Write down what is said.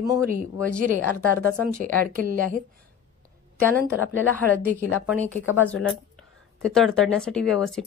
मोहरी व जिरे अर्धा अर्धा चमचे ॲड केलेले आहेत. त्यानंतर आपल्याला हळद देखील आपण एकेका बाजूला ते तडतडण्यासाठी व्यवस्थित.